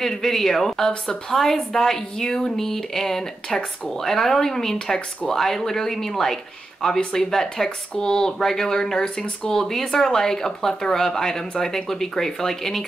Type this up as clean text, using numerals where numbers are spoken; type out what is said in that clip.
Video of supplies that you need in tech school. And I don't even mean tech school. I literally mean like obviously vet tech school, regular nursing school. These are like a plethora of items that I think would be great for like any